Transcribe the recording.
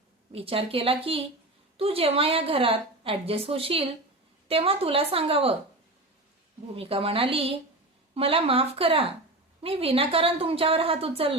विचार केला की तू जेव्हा या घरात ॲडजस्ट होशील तेव्हा तुला सांगावं. भूमिका म्हणाली, मला माफ करा, मी विनाकारण तुमच्यावर हात उचलला.